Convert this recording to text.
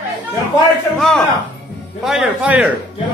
Get a fire extinguisher now. Fire, fire.